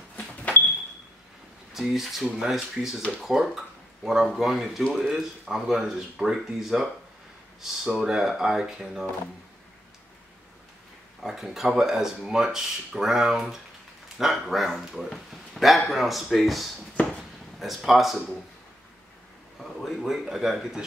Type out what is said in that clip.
These two nice pieces of cork. What I'm going to do is I'm going to just break these up so that I can cover as much ground, not ground, but background space as possible. Oh, wait, wait, I got to get this.